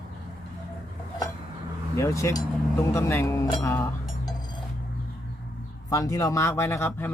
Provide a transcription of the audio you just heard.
เดี๋ยวเช็คตรงตำแหน่ง ฟันที่เรา mark ไว้นะครับให้